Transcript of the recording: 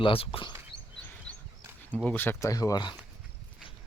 अजून बघू शकता हे वाडा.